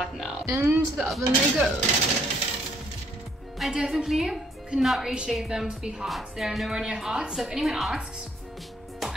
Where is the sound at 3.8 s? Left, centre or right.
Centre.